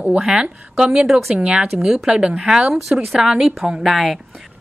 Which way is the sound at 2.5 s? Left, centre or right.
Centre.